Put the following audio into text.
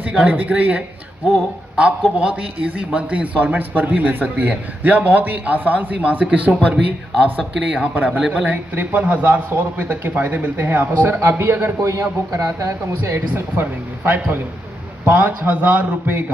सी गाड़ी दिख रही है वो आपको बहुत ही easy monthly installments पर भी मिल सकती है। जी हाँ, बहुत ही आसान सी मासिक किस्तों पर भी आप सबके लिए यहाँ पर अवेलेबल है। 53,100 रुपए तक के फायदे मिलते हैं आपको। और सर अभी अगर कोई यहाँ बुक कराता है तो हम उसे एडिशनल ऑफर देंगे 5,000। 5,000 रुपए का।